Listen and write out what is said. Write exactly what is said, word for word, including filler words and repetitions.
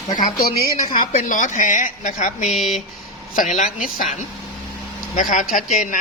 นะครับตัวนี้นะครับเป็นล้อแท้นะครับ มีสัญลักษณ์นิสสัน นะครับ ชัดเจนนะ